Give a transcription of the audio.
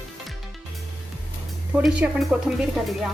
थोडीशी आपण कोथिंबीर घालूया.